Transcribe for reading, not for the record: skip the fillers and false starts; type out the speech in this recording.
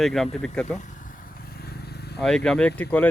এই গ্রামটি বিখ্যাত। আর এই গ্রামে একটি কলেজ।